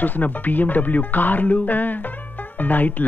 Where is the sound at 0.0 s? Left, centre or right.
Left.